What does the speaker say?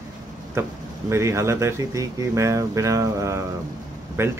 तब मेरी हालत ऐसी थी कि मैं बिना बेल्ट।